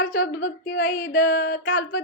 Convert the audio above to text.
शोध बघती बाई काल पण.